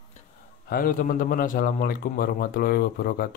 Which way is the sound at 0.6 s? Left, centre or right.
Left.